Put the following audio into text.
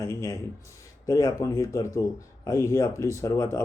नाही आहे, तरी आपण हे करतो. आई ही आपली सर्वात.